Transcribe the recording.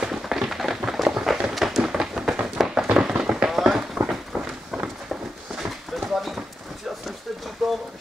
Tak. Bezvadný, přijel jste přitom.